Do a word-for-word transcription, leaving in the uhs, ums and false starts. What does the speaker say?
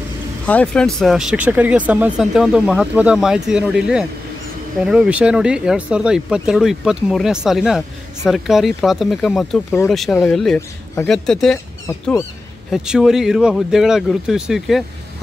Hi friends, ಶಿಕ್ಷಕರಿಗೆ ಸಂಬಂಧಿಸಿದಂತೆ ಒಂದು ಮಹತ್ವದ ಮಾಹಿತಿ ಇದೆ ನೋಡಿ ಇಲ್ಲಿ. ಎರಡು ವಿಷಯ ನೋಡಿ, ಎರಡು ಸಾವಿರದ ಇಪ್ಪತ್ತೆರಡು ಇಪ್ಪತ್ತ್ಮೂರನೇ ಸಾಲಿನ ಸರ್ಕಾರಿ ಪ್ರಾಥಮಿಕ ಮತ್ತು ಪ್ರೌಢಶಾಲೆಗಳಲ್ಲಿ ಅಗತ್ಯತೆ ಮತ್ತು ಹೆಚ್ಚುವರಿ ಇರುವ ಹುದ್ದೆಗಳ ಗುರುತಿಸುವಿಕೆ.